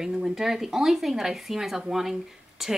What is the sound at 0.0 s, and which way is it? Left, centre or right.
Speech, centre.